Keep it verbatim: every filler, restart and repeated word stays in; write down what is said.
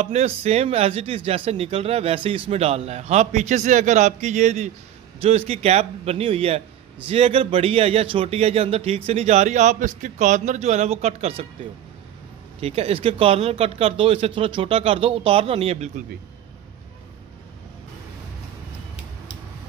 आपने same as it is जैसे निकल रहा है वैसे ही इसमें डालना है। हाँ, पीछे से अगर आपकी ये जो इसकी कैप बनी हुई है ये अगर बड़ी है या छोटी है या अंदर ठीक से नहीं जा रही, आप इसके कॉर्नर जो है ना वो कट कर सकते हो, ठीक है। इसके कॉर्नर कट कर दो, इसे थोड़ा छोटा कर दो, उतारना नहीं है बिल्कुल भी।